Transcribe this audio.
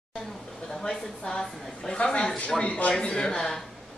With the hoisin sauce and the oyster sauce? Probably it should be Or is it in there. the?